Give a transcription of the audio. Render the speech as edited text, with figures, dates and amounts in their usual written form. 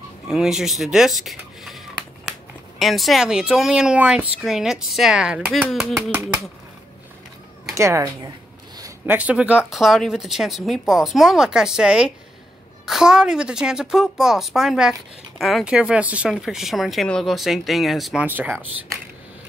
Anyways, here's the disc. And sadly, it's only in widescreen. It's sad. Boo. Get out of here. Next up, we got Cloudy with the Chance of Meatballs. More like I say, Cloudy with the Chance of Poop Balls. Spine back. I don't care if it has to show the picture somewhere entertainment logo. Same thing as Monster House.